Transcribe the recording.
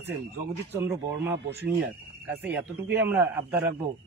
জগদীশ চন্দ্র বর্মা বসুনিয়ার কাছে এতটুকুই আমরা আবদার রাখবো।